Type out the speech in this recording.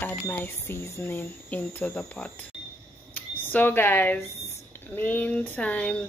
Add my seasoning into the pot. So guys, meantime